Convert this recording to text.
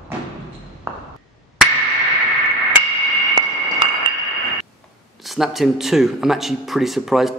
Snapped in two. I'm actually pretty surprised.